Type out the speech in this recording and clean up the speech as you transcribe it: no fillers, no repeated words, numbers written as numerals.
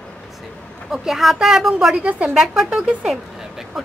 ওকে, হাতা এবং বডিটা সেম, ব্যাক পার্টটাও কি সেম? হ্যাঁ, ব্যাক।